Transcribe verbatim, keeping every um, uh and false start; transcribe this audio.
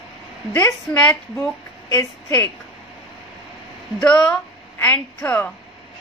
This math book is thick. The and the.